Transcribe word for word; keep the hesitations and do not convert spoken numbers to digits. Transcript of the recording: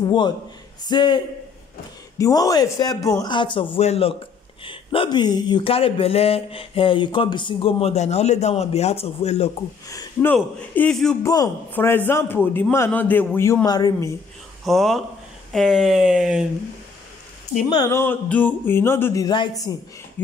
Word say the one wey first born out of wedlock, no be you carry belle, eh, you come be single mother, na only that one be out of wedlock o. No, if you born, for example, the man no dey, will you marry me? Or eh, the man no do, you no do the right thing.